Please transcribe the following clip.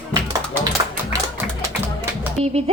Vijay.